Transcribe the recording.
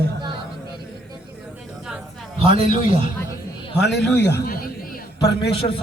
Hallelujah, hallelujah. परमेश्वर।